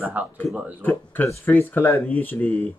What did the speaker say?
That helped a lot as well. Because Freeze Corleone usually.